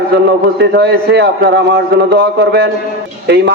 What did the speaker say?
জন্য উপস্থিত হয়েছে। আপনারা আমার জন্য দোয়া করবেন। এই।